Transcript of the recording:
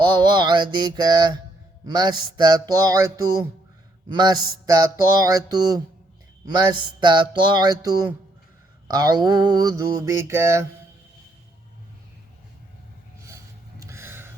ওয়া ওয়া'দিকা মাস্তাতা'তু মাস্তাতা'তু মাস্তাতা'তু আউযু বিকা।